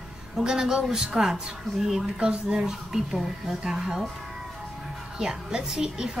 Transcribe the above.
We're gonna go with squads because there's people that can help. Yeah, let's see if